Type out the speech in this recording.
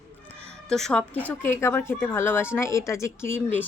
তো সব কিছু কেক আবার খেতে ভালোবাসে না, এটা যে ক্রিম বেশি।